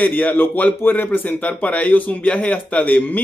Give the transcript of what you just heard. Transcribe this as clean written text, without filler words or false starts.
Lo cual puede representar para ellos un viaje hasta de